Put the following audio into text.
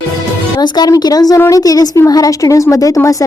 नमस्कार, मी किरण सोनवणे, तेजस्वी महाराष्ट्र न्यूजमध्ये तुम्हा.